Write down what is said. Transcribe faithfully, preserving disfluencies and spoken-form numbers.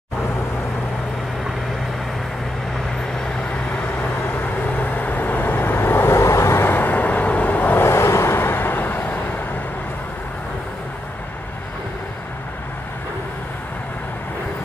(no speech)